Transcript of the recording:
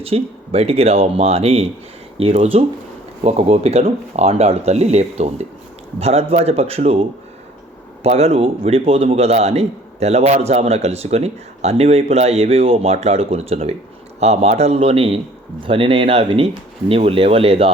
బయటికి రావమ్మా అని ఈరోజు ఒక గోపికను ఆండాళు తల్లి లేపుతోంది. భరద్వాజ పక్షులు పగలు విడిపోదుము కదా అని తెల్లవారుజామున కలుసుకొని అన్ని వైపులా ఏవేవో మాట్లాడుకొనుచున్నవి. ఆ మాటల్లోని ధ్వనినైనా విని నీవు లేవలేదా?